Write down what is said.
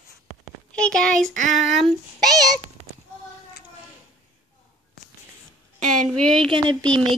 Hey guys, I'm back! And we're gonna be making